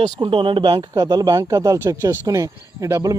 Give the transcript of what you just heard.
చేసుకుంటూ ఉండండి. బ్యాంక్ ఖాతాలు చెక్ చేసుకుని ఈ డబ్బులు.